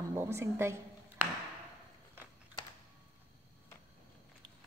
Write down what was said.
4 cm.